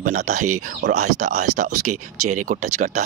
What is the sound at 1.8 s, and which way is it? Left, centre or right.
Speech, right.